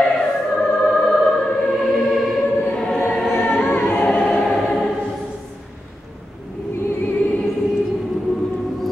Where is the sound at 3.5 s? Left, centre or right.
Left.